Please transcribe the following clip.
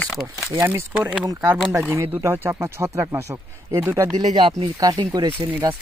এই অ্যামিস্কোর এবং কার্বনডাজিম, এই দুটো হচ্ছে আপনার ছত্রাকনাশক। এই দুটা দিলে যে আপনি কাটিং করেছেন এই গাছ।